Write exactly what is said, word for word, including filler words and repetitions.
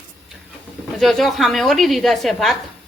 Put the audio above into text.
જો ચોખા મેં ઓરી દીધા છે ભાત.